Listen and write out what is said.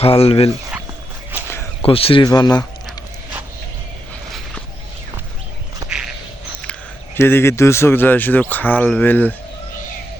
খাল বিল, কচুরিপানা, যেদিকে দু চোখ যায় শুধু খাল বিল।